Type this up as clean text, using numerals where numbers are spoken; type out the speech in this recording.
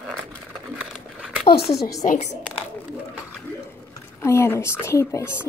Oh, scissors, thanks. Oh yeah, there's tape, I see.